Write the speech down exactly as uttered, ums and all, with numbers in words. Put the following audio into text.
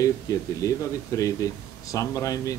Geti lifað í friði, samræmi.